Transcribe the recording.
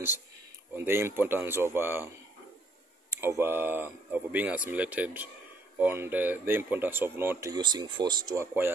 On the importance of being assimilated, on the importance of not using force to acquire.